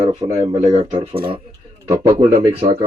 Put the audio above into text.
తరఫున, ఎమ్మెల్యే గారి తరఫున తప్పకుండా మీకు సహకారం.